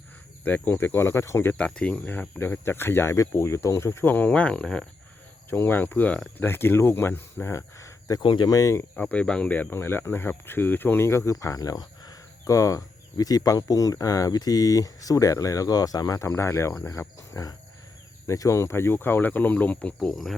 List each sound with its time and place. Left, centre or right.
0.4 s speech: left
1.5 s speech: centre
2.4 s speech: left
4.0 s speech: left
5.5 s speech: left
7.5 s cricket: left
8.3 s speech: left
8.5 s speech: left
9.0 s speech: centre
9.7 s speech: left
12.5 s speech: left
16.2 s speech: left
20.1 s speech: centre